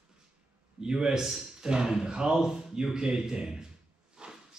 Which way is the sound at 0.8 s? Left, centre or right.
Right.